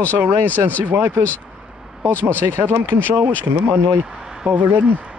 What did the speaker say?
Also rain sensitive wipers, automatic headlamp control which can be manually overridden.